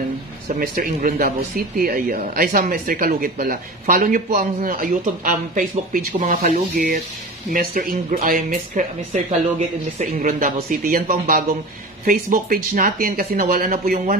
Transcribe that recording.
Sa Mr. Ingrown Davao City, ay sa Mr. Kalugit pala. Follow niyo po ang YouTube, Facebook page ko mga kalugit, Mr. Kalugit and Mr. Ingrown Davao City. Yan po ang bagong Facebook page natin kasi nawala na po yung